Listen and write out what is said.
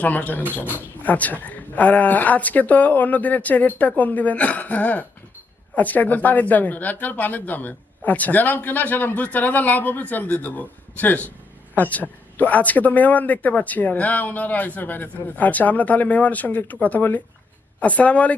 সমস্যা নেই ইনশাল্লাহ। আচ্ছা, আর আজকে তো অন্য দিনের চেয়ে রেটটা কম দিবেন? হ্যাঁ। আজকে একদম পানির দামে। একের পানির দামে। আচ্ছা। যেরকম কেনা সেরকম 2-4 হাজার লাভ হবে, সেল দিয়ে দেবো, শেষ। আচ্ছা, তো আজকে তো মেহমান দেখতে পাচ্ছি আর। হ্যাঁ, ওনারা আইসে বাইরে থেকে। আচ্ছা, আমরা তাহলে মেহমানের সঙ্গে একটু কথা বলি। আসসালামু আলাইকুম।